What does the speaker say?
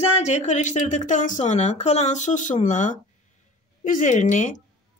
Güzelce karıştırdıktan sonra kalan sosumla üzerini